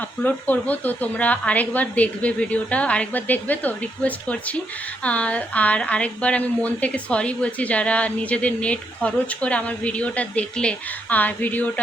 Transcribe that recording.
Upload করব, তো তোমরা আরেকবার দেখবে ভিডিওটা, আরেকবার দেখবে তো, রিকোয়েস্ট করছি। আর আরেকবার আমি মন থেকে সরি বলছি যারা নিজেদের নেট খরচ করে আমার ভিডিওটা দেখলে আর ভিডিওটা।